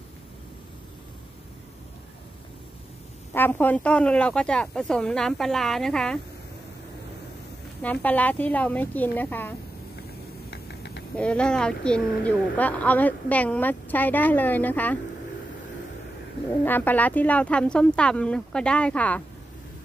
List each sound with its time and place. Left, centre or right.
3.3 s speech: centre
7.8 s speech: centre
10.5 s a sound: left
11.1 s speech: centre
16.6 s speech: centre